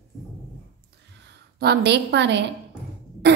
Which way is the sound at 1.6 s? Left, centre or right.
Right.